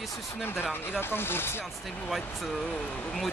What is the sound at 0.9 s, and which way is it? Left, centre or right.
Speech, left.